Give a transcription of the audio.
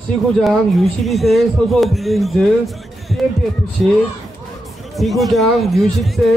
C구장 U12세 서소 블루윙즈 PMPFC, D구장 U10세.